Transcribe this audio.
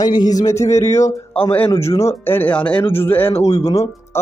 Aynı hizmeti veriyor ama en ucunu, yani en ucuzu, en uygunu.